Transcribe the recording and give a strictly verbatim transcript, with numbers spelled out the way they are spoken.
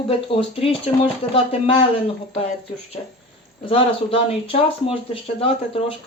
Любить остріше, можете дати меленого перцю ще. Зараз у даний час можете ще дати трошки.